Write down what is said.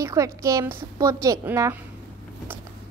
Secret Games Project นะ